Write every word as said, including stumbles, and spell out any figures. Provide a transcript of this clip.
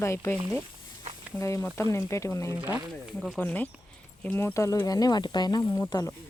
అయిపోయింది. ఇంకా ఇవి మొత్తం నింపేటివి ఉన్నాయి. ఇంకా ఇంకా కొన్ని ఈ మూతలు ఇవన్నీ వాటిపైన మూతలు.